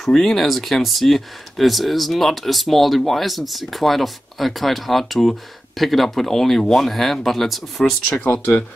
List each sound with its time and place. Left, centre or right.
0.0 s speech: centre
8.2 s speech: left